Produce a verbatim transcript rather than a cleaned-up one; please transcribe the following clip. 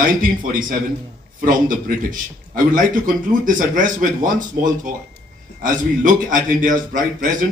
nineteen forty-seven from the British. I would like to conclude this address with one small thought. As we look at India's bright present,